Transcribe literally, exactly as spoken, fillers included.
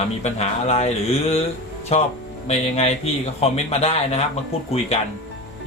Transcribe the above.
มีปัญหาอะไรหรือชอบไม่ยังไงพี่ก็คอมเมนต์มาได้นะครับมาพูดคุยกัน